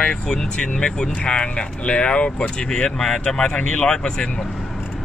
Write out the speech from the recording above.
ไม่คุ้นชินไม่คุ้นทางเนี่ยแล้วกด GPS มาจะมาทางนี้100%หมด